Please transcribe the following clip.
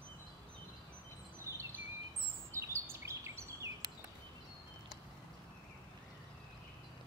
(no speech)